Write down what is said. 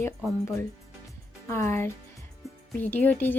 অম্বল। আর ভিডিওটি।